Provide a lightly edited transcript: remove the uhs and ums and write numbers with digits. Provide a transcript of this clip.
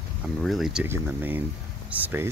I'm really digging the main space.